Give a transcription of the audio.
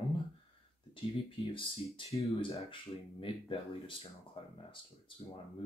The TVP of C2 is actually mid-belly to sternocleidomastoid. So we want to move